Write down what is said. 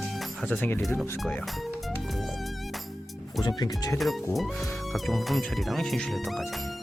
하자 생길 일은 없을 거예요. 그리고 고정핀 교체해드렸고 각종 흡음 처리랑 insulator까지.